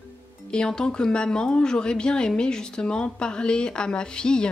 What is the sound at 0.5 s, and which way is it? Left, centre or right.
Speech, centre.